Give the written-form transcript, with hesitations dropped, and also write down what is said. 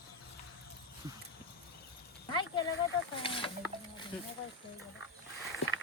नाही केलं काय तसं? मोबाईल.